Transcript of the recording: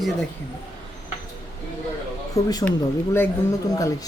যে দেখেন, খুবই সুন্দর, এগুলো একদম নতুন কালেকশন।